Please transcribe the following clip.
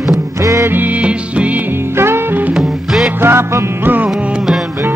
Lady sweet, pick up a broom and begin.